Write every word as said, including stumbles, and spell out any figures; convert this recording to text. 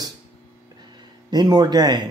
Need more gain.